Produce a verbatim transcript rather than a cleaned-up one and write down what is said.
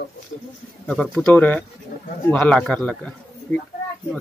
ओकर पुतोहु रहै, ओ हल्ला करलकै।